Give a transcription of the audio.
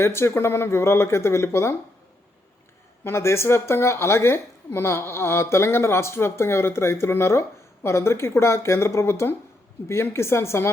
Late చేయకుండా మనం వివరాల్లోకి అయితే వెళ్ళిపోదాం. మన దేశవ్యాప్తంగా అలాగే మన తెలంగాణ రాష్ట్ర వ్యాప్తంగా ఎవరైతే రైతులు ఉన్నారో వారందరికీ కూడా కేంద్ర ప్రభుత్వం పిఎం కిసాన్ సమ్మాన్.